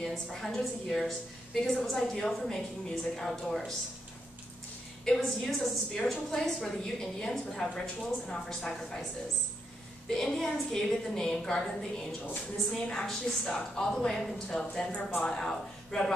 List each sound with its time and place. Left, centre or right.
0.0 s a woman's voice: centre
5.0 s a woman's voice: centre
10.0 s a woman's voice: centre